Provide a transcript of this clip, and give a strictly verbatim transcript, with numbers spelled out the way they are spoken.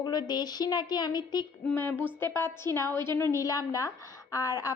ওগুলো দেশি নাকি আমি ঠিক বুঝতে পারছি না, ওই জন্য নিলাম না। আর।